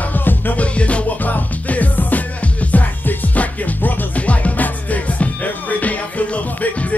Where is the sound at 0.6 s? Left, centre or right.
Left.